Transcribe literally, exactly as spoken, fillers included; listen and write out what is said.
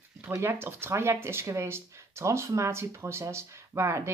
project of traject is geweest, transformatieproces, waar